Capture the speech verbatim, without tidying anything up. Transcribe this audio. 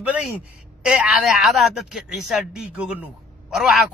Badan yihiin ee cadeecadaha dadka Ciisaa dhiiggooga nuuga. War waxaa.